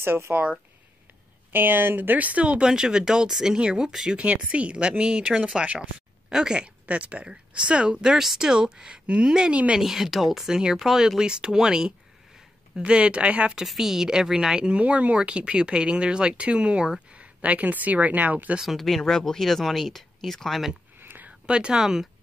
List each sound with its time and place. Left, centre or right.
0.0 s speech: right
0.3 s a woman's voice: right
13.6 s a woman's voice: centre; by 18.6 s right
18.6 s speech: centre
21.0 s a sound: right
21.5 s a woman's voice: centre